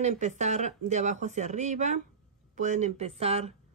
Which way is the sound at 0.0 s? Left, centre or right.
Right.